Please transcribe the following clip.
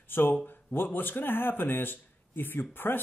So what's going to happen is if you press